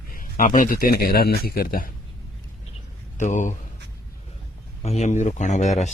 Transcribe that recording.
આપણે તો તેને હેરાન નથી કરતા. તો અહીંયા મિત્રો ઘણા બધા રસ્તા.